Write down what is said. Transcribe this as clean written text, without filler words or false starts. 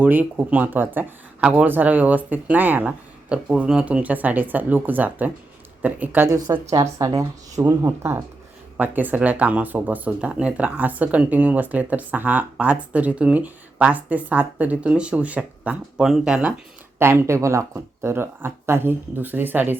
गोळी खूप महत्त्वाचा आहे. हा गोळ जरा व्यवस्थित नाही आला तर पूर्ण तुमच्या साडीचा लुक जातो आहे. तर एका दिवसात 4 साड्या शिवून होतात, बाकी सगळ्या कामासोबतसुद्धा. नाहीतर असं कंटिन्यू बसले तर 6, 5 तरी तुम्ही 5 ते 7 तरी तुम्ही शिवू शकता, पण त्याला टाईम टेबल आखून. तर आत्ता ही दुसरी साडी.